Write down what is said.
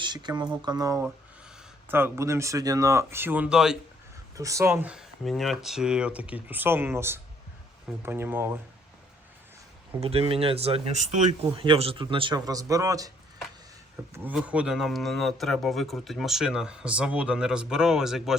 Підписчики мого каналу. Так, будемо сьогодні на Hyundai Tucson міняти, отакий Tucson у нас, ви понімали. Будемо міняти задню стойку. Я вже тут почав розбирати. Виходить, нам треба викрутити, машина з завода не розбиралась, як бачите.